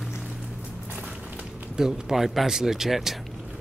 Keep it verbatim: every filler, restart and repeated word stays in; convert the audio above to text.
Built by Bazalgette.